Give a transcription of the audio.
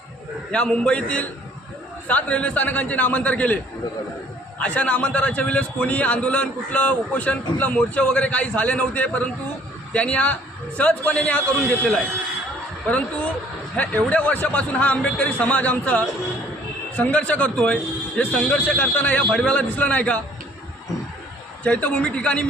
या मुंबईतील 7 रेल्वे स्थानकांचे नामांतर केले. अशा नामांतराच्या वेळेस कोणी आंदोलन, कुठलं उपोषण, कुठला मोर्चा वगैरे काही झाले नव्हते, परंतु त्यांनी हा सहजपणे हा करून घेतलेला आहे. परंतु ह्या एवढ्या वर्षापासून हा आंबेडकरी समाज आमचा संघर्ष करतोय. हे संघर्ष करताना या भडव्याला दिसलं नाही का? चैत्यभूमी ठिकाणी.